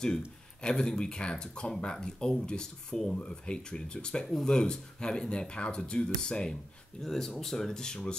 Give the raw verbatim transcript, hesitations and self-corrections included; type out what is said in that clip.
Do everything we can to combat the oldest form of hatred and to expect all those who have it in their power to do the same. You know, there's also an additional